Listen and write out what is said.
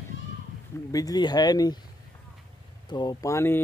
बिजली है नहीं तो पानी।